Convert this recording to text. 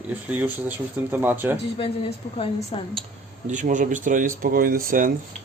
Jeśli już jesteśmy w tym temacie. Dziś będzie niespokojny sen. Dziś może być trochę niespokojny sen.